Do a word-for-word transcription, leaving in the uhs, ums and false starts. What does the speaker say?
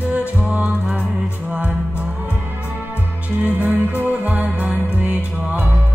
窗儿转白，只能够懒懒对窗。